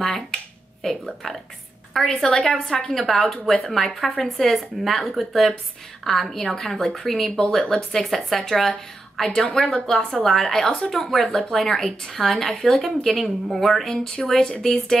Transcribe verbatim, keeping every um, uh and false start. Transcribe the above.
My fave lip products. Alrighty, so like I was talking about with my preferences, matte liquid lips, um, you know, kind of like creamy bullet lipsticks, et cetera. I don't wear lip gloss a lot. I also don't wear lip liner a ton. I feel like I'm getting more into it these days.